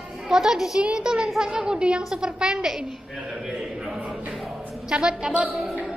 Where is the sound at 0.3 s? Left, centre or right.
Centre.